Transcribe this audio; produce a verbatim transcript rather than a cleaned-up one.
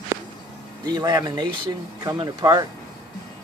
Delamination coming apart.